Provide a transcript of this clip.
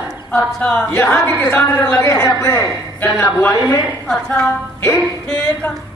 अच्छा। यहाँ के किसान अगर लगे हैं अपने गन्ना बुआई में। अच्छा। ठीक। ठीक।